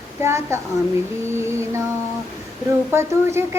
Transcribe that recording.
त्यात आम्ही लीन. रूप तुझे.